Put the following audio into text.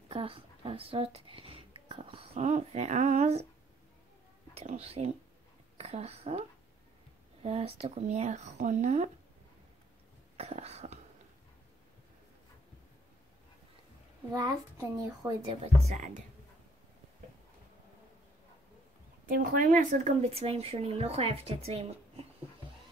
כך לעשות ככה, ואז אתם עושים ככה, ואז את הגומייה האחרונה ככה. ואז תניחו את זה בצד. אתם יכולים לעשות גם בצבעים שונים, לא חייב שתי צבעים.